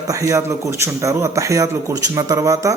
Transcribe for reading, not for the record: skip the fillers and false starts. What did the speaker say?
తహియాత్లో కూర్చుంటారు. ఆ తహియాత్లో కూర్చున్న తర్వాత